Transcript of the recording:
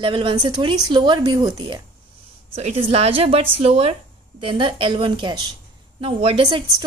Level 1 से थोड़ी slower भी होती है। So it is larger but slower than the L1 cache. Now what does it store?